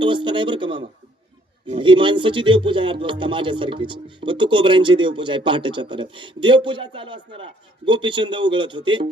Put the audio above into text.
वाजता नाही बरं का मामा, ही माणसाची देवपूजा आहे 8 वाजता माझ्यासारखीची, पण तुकोबरांची देवपूजा आहे पहाटेच्या परत. देवपूजा चालू असणारा गोपीचंद उघडत होते.